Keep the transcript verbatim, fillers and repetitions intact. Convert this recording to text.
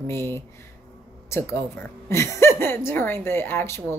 Me took over during the actual.